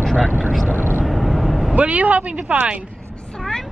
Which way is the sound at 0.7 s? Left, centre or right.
Left.